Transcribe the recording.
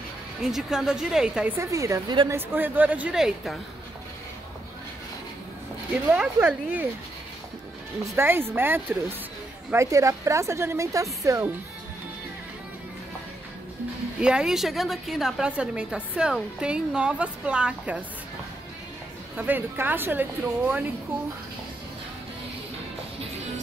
Indicando a direita. Aí você vira nesse corredor à direita. E logo ali, uns 10 metros, vai ter a praça de alimentação. E aí, chegando aqui na praça de alimentação, tem novas placas. Tá vendo? Caixa eletrônico.